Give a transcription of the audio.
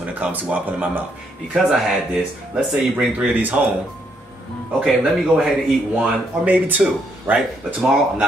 When it comes to what I put in my mouth. Because I had this, let's say you bring 3 of these home. Okay, let me go ahead and eat 1 or maybe 2, right? But tomorrow I'm not.